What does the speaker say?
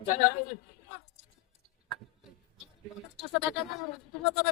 টাকা।